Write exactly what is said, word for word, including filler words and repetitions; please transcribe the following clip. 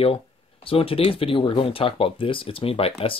So in today's video, we're going to talk about this. It's made by S.